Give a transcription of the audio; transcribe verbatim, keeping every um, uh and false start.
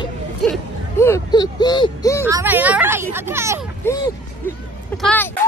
All right, all right, okay. Cut.